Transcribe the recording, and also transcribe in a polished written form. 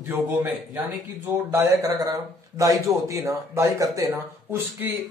उद्योगों में, यानी कि जो डाई जो होती है ना, डाई करते हैं ना, उसकी।